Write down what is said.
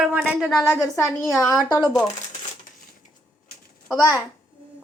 மாட்டேன்னு சொன்னாலா ஜெர்சா, நீ ஆட்டோவில் போ. அவ.